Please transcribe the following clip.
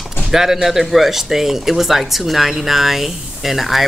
Got another brush thing. It was like $2.99 and the